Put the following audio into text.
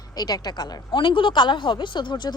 এটা একটা কালার, অনেকগুলো কালার হবে, সো ধৈর্য।